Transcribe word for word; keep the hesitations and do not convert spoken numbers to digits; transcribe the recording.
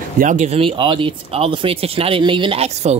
Y'all giving me all the all the free attention I didn't even ask for.